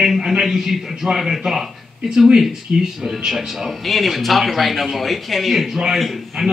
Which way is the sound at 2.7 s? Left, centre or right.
Right.